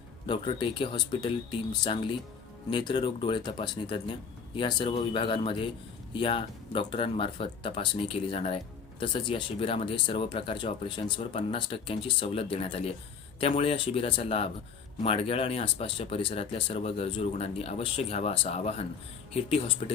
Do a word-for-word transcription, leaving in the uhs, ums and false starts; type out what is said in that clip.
Doctor टेके hospital team Sangli, नेत्ररोग डोळे तपासणी तज्ज्ञ या सर्व विभागांमध्ये या डॉक्टरांमार्फत तपासणी केली जाणार आहे. तसंच या शिबिरामध्ये सर्व प्रकारच्या ऑपरेशन्सवर पन्नास टक्क्यांची सवलत देण्यात आली आहे. त्यामुळे या शिबिराचा लाभ माडग्याळ आणि आसपासच्या परिसरातल्या सर्व गरजू रुग्णांनी अवश्य घ्यावा, असं आवाहन हिट्टी हॉस्पिटल.